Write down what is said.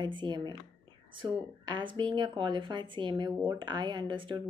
CMA. So, as being a qualified CMA, what I understood